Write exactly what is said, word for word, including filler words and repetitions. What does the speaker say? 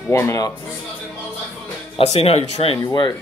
Warming up. I seen how you train. You work.